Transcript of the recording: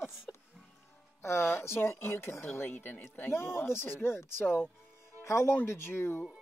So you can delete anything you want to. This is good. So, how long did you?